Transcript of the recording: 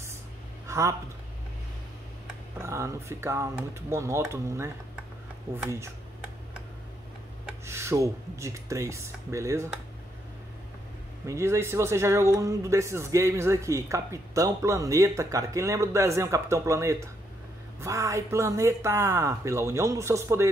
Rápido, pra não ficar muito monótono, né, o vídeo. Show, Dick Tracy, beleza? Me diz aí se você já jogou um desses games aqui. Capitão Planeta, cara. Quem lembra do desenho Capitão Planeta? Vai, Planeta! Pela união dos seus poderes.